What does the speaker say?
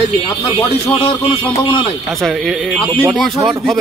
এই যে আপনার বডি শর্ট হওয়ার কোনো সম্ভাবনা নাই। আচ্ছা, বডি শর্ট হবে।